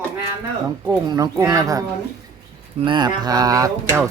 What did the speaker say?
งามเนอะ น้องกุ้ง น้องกุ้งหน้าผาก หน้าผากเจ้า